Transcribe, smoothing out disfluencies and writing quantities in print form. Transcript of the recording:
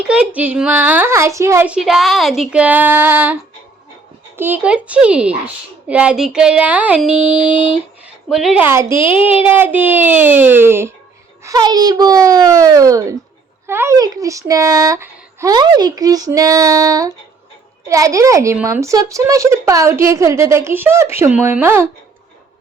করছিস মা? হাসি হাসি রাধিকা, কি করছিস রাধিকা রানী? বলো রাধে রাধে, হরি বল, হরে কৃষ্ণা হরে কৃষ্ণা, রাধে রাধে। মাম সবসময় শুধু পা উঠিয়ে খেলতে থাকি সব সময় মা।